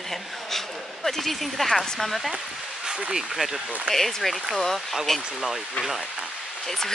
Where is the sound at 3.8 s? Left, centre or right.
Centre.